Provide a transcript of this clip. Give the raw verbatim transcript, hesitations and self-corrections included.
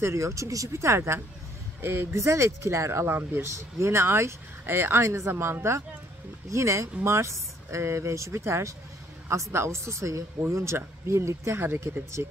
Gösteriyor. Çünkü Jüpiter'den e, güzel etkiler alan bir yeni ay, e, aynı zamanda yine Mars e, ve Jüpiter aslında Ağustos ayı boyunca birlikte hareket edecek.